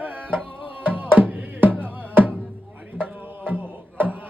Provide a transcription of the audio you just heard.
(no speech)